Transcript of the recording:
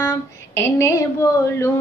એને બોલું.